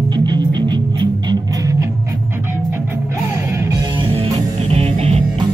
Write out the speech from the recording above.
(no speech)